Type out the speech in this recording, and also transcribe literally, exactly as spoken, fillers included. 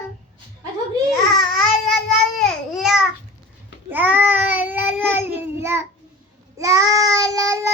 লা লা লা লা লা লা লা লা।